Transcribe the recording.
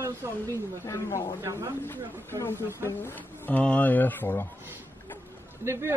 En sån lingmössa i fickan. Ja, jag gör så då. Det.